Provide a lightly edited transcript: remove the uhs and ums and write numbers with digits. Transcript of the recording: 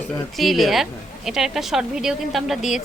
3 layer. এটার একটা short video কিন্তু আমরা দিয়েছি।